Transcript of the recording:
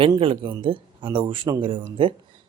பெண்களுக்கு வந்து அந்த உஷ்ணங்கிறது வந்து.